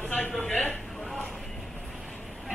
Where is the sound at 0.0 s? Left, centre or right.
Left.